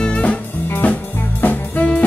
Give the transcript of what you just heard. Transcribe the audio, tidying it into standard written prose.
(no speech)